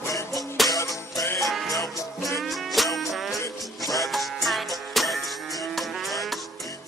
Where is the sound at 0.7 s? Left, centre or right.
Left.